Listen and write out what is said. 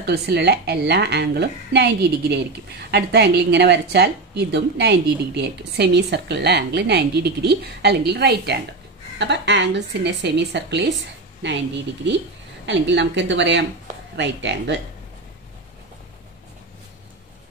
സർക്കിൾസിലുള്ള എല്ലാ ആംഗിളും 90 ഡിഗ്രി ആയിരിക്കും. അടുത്ത ആംഗിൾ ഇങ്ങനെ വരച്ചാൽ ഇതും 90 ഡിഗ്രി ആയിരിക്കും. സെമി സർക്കിളിലെ ആംഗിൾ 90 ഡിഗ്രി അല്ലെങ്കിൽ റൈറ്റ് ആംഗിൾ. അപ്പൊ angles in a semi circle is 90 degree, അല്ലെങ്കിൽ നമുക്ക് എന്ത് പറയാം? Right angle.